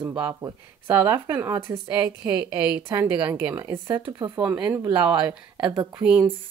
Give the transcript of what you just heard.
Zimbabwe. South African artist aka Thandeka Ngema is set to perform in Bulawayo at the Queen's